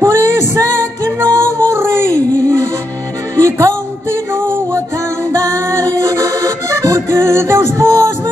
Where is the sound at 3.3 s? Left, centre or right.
Right.